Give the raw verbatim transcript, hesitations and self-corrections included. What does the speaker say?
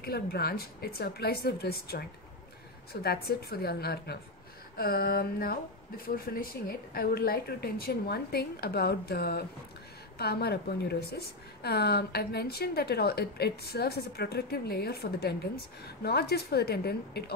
Branch, it supplies the wrist joint. So that's it for the ulnar nerve. Um, now, before finishing it, I would like to mention one thing about the palmar aponeurosis. Um, I've mentioned that it, all, it, it serves as a protective layer for the tendons, not just for the tendon, it